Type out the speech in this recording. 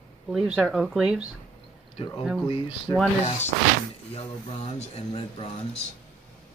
Leaves are oak leaves? They're oak leaves. They're cast in yellow bronze and red bronze.